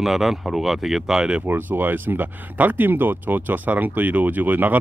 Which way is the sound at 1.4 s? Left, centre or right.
Right.